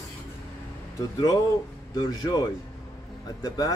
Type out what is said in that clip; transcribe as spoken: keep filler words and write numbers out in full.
To draw their joy at the back.